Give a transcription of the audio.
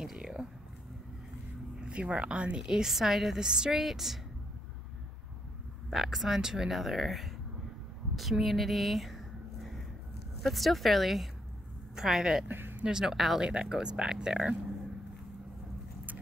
You. If you were on the east side of the street, backs onto another community, but still fairly private. There's no alley that goes back there.